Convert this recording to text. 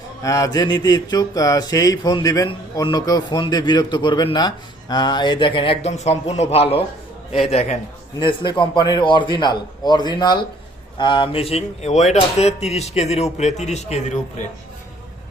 যে নিতে ইচ্ছুক সেই ফোন দিবেন, অন্য কেউ ফোন দিয়ে বিরক্ত করবেন না। এই দেখেন একদম সম্পূর্ণ ভালো। এই দেখেন নেসলে কোম্পানির original machine, wait আছে 30 কেজির উপরে, 30 কেজির উপরে।